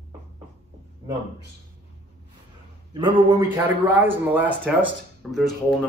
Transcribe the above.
numbers. You remember when we categorized in the last test? Remember there's whole numbers.